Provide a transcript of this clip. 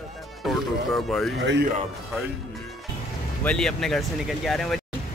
होता है भाई। भाई यार, भाई। वली अपने घर से निकल के आ रहे हैं। वली।